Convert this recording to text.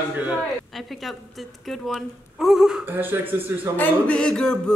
I'm good. I picked out the good one. Ooh. Hashtag Sisters Home Alone. And bigger.